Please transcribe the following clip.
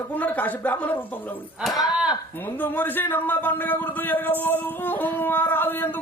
అనుకున్నాడు కాశీ బ్రాహ్మణ రూపంలో ఉండి. ముందు మురిసి నమ్మ పండుగ గుర్తు ఎరగబోదు. ఆ రాజు ఎందుకు?